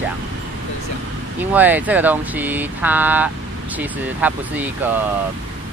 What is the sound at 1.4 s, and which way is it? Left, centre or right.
Speech, centre.